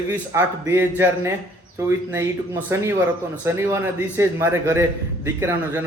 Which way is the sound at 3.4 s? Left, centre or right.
Centre.